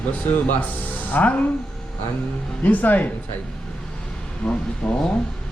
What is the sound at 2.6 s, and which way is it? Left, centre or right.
Speech, left.